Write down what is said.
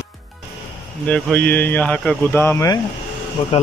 देखो ये यहाँ का गोदाम है।